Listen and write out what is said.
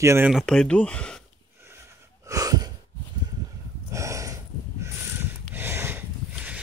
Я, наверное, пойду.